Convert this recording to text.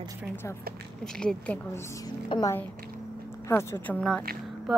Friend's house, if you did think I was at my house, which I'm not. But